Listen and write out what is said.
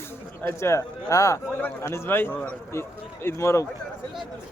আচ্ছা, হ্যাঁ আনিস ভাই, ঈদ মোবারক।